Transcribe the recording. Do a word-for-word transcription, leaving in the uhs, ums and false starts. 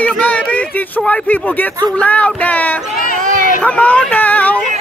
You, baby. These Detroit people get too loud now. Come on now.